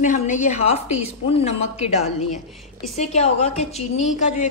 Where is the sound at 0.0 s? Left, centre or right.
Centre.